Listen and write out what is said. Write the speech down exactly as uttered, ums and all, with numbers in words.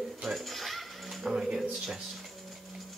But I wanna get this chest.